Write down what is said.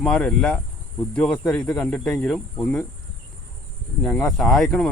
എല്ലാ ഉദ്യോഗസ്ഥരും ഇത് കണ്ടിട്ടെങ്കിലും ഒന്ന് ഞങ്ങളെ സഹായിക്കണം.